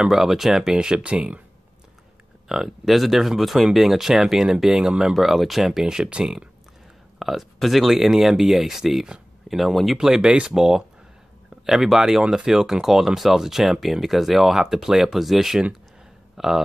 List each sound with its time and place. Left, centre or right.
0.1 s speech: centre
0.7 s speech: right
2.4 s speech: centre
5.1 s speech: centre
5.9 s speech: right
7.2 s a sound: centre
7.5 s speech: centre